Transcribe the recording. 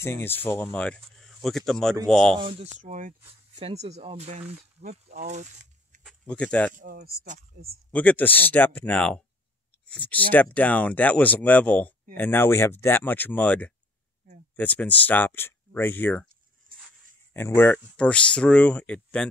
Thing is full of mud. Look at the mud wall. Streets are destroyed. Fences are bent, ripped out. Look at that. Stuff is Look at the step now. Step down. That was level. And now we have that much mud that's been stopped right here. And where it bursts through, it bent.